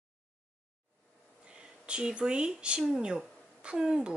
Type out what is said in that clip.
GV16 풍부.